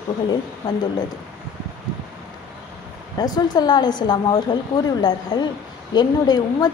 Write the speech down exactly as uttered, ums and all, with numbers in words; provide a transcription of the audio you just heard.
வந்துள்ளது. ரசூல் ஸல்லல்லாஹு அலைஹி வஸல்லம் அவர்கள் கூறியுள்ளார்கள், என்னுடைய உம்மத்.